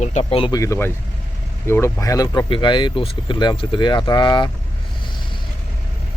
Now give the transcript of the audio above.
टप्पावून बघितलं पाहिजे. एवढं भयानक ट्रॉफिक आहे, डोसकं फिरलं आहे आमचं तरी आता.